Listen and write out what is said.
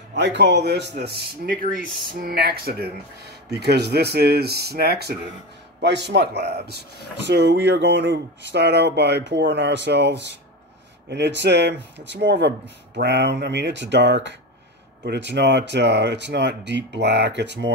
I call this the Snickery Snackcident because this is Snackcident by Smut Labs. So we are going to start out by pouring ourselves, and it's more of a brown. I mean, it's dark, but it's not deep black.